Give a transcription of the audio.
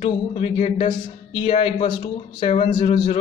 2, we get this EI equals to 700.